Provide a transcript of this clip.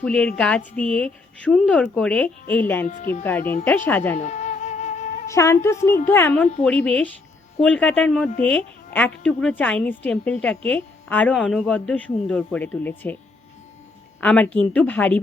ফুলের গাছ দিয়ে সুন্দর করে এই ল্যান্ডস্কেপ গার্ডেনটা সাজানো। শান্ত স্নিগ্ধ এমন পরিবেশ কলকাতার মধ্যে এক টুকরো চাইনিজ টেম্পলটাকে আরও অনবদ্য সুন্দর করে তুলেছে। আমার কিন্তু ভারী।